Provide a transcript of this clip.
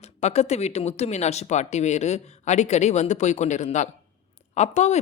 பக்கத்து வீட்டு முத்து மீனாட்சி பாட்டி வேறு அடிக்கடி வந்து போய் கொண்டிருந்தாள். அப்பாவை.